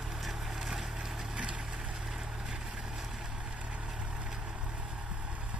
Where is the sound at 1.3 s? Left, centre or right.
Right.